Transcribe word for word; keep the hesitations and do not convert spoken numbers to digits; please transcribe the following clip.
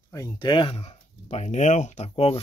A interna, painel, tacógrafo.